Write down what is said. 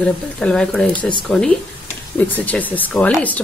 రెబ్బల తెల్లవాయి కూడా వేసేసుకొని మిక్సీ చేసేసుకోవాలి. ఇష్టం.